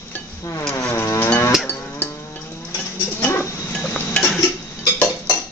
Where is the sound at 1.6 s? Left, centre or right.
Left.